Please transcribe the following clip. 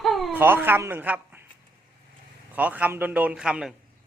ขอคำหนึ่งครับ ขอคำโดนๆคำหนึ่ง